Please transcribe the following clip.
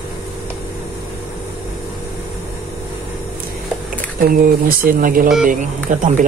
Tunggu mesin lagi loading, ke tampilan.